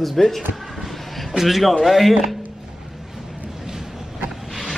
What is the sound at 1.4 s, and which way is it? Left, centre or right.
Speech, centre.